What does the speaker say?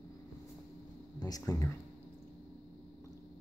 Nice clean girl.